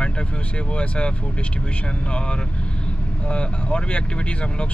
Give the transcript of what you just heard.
Point of view से वो ऐसा फूड डिस्ट्रीब्यूशन और भी एक्टिविटीज़ हम लोग।